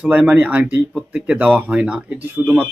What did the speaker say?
Soleimani আংটি প্রত্যেককে দেওয়া হয় না, এটি শুধুমাত্র।